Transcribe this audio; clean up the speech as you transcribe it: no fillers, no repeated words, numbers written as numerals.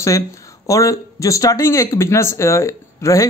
से। और जो स्टार्टिंग एक बिजनेस रहे।